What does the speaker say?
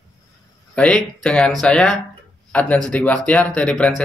Baik, dengan saya Adnan Sidik Bakhtiar dari